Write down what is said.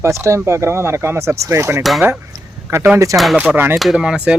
First time பார்க்குறவங்க மறக்காமல் subscribe பண்ணிக்கோங்க. கட்டவண்டி சேனலில் போடுற அனைத்து விதமான சேல்.